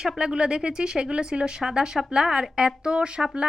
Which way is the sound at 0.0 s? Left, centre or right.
Right.